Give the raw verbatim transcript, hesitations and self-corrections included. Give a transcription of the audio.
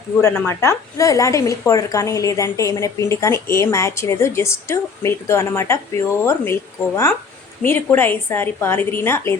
Pure అన్నమాట. ఇందులో ఎలాంటి మిల్క్ పౌడర్ కానీ లేదంటే ఏమైనా పిండి కానీ ఏం యాడ్ చేయలేదు, జస్ట్ మిల్క్తో అన్నమాట, ప్యూర్ మిల్క్ కోవా. మీరు కూడా ఈసారి పాలు విరిగినా లేదా.